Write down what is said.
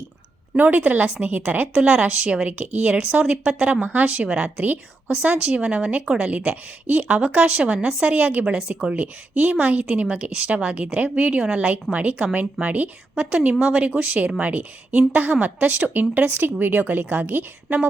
ನೋಡಿದ್ರಲ್ಲ ಸ್ನೇಹಿತರೆ, ತುಲಾರಾಶಿಯವರಿಗೆ ಈ 2020ರ ಮಹಾಶಿವರಾತ್ರಿ ಹೊಸ ಜೀವನವನ್ನೇ ಕೊಡಲಿದೆ. ಈ ಅವಕಾಶವನ್ನು ಸರಿಯಾಗಿ ಬಳಸಿಕೊಳ್ಳಿ. ಈ ಮಾಹಿತಿ ನಿಮಗೆ ಇಷ್ಟವಾಗಿದ್ದರೆ ವಿಡಿಯೋನ ಲೈಕ್ ಮಾಡಿ, ಕಮೆಂಟ್ ಮಾಡಿ ಮತ್ತು ನಿಮ್ಮವರಿಗೂ ಶೇರ್ ಮಾಡಿ. ಇಂತಹ ಮತ್ತಷ್ಟು ಇಂಟ್ರೆಸ್ಟಿಂಗ್ ವಿಡಿಯೋಗಳಿಗಾಗಿ ನಮ್ಮ.